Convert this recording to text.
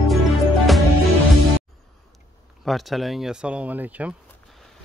Barchalaringga assalomu alaykum.